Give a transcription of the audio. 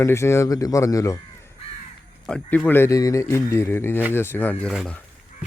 Condition ഞാൻ പറ്റി പറഞ്ഞല്ലോ. അടിപൊളിയായിട്ട് ഇങ്ങനെ ഇൻറ്റീരിയർ ഞാൻ ജസ്റ്റ് കാണിച്ചു തരാം.